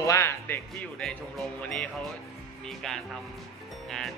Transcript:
ว่าเด็กที่อยู่ในชมรมวันนี้เขามีการทำงาน